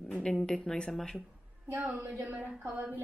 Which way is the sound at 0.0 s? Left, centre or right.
Centre.